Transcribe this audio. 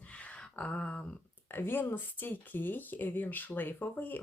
Він стійкий, він шлейфовий.